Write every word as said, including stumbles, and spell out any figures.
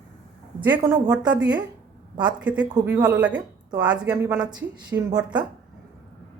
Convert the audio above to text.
যে কোনো ভর্তা দিয়ে ভাত খেতে খুবই ভালো লাগে। তো আজকে আমি বানাচ্ছি শিম ভর্তা।